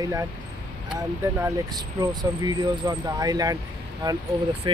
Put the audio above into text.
Island, and then I'll explore some videos on the island and over the